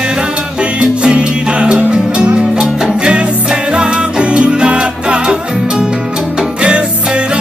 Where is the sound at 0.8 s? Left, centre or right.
Right.